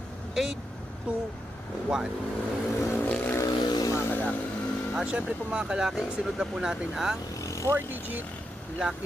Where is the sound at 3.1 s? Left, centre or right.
Left.